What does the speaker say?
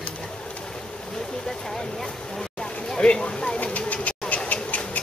นี่พี่ก็ใช้อันเนี้ยจับเนี้ยหมุนไปหมุนมาจับไปจับมา